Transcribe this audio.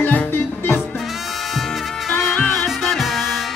La dentista pasará.